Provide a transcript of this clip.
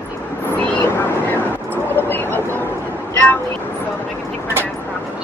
You can see I am totally alone in the galley so that I can take my mask off and